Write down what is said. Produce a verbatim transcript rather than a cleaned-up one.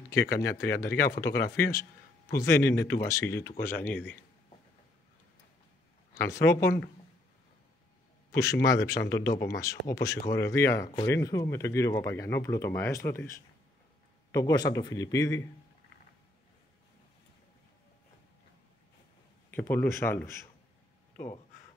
Και καμιά τριανταριά φωτογραφίες που δεν είναι του Βασίλη του Κοζανίδη. Ανθρώπων που σημάδεψαν τον τόπο μας, όπως η χοροδία Κορίνθου με τον κύριο Παπαγιαννόπουλο, τον μαέστρο της, τον Κώστα τον Φιλιππίδη και πολλούς άλλους. Το